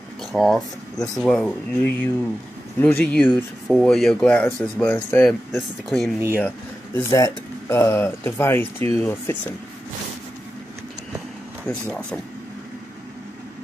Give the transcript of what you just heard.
Cloth. This is what you usually use for your glasses, but instead this is to clean the Zet device to fix them. This is awesome.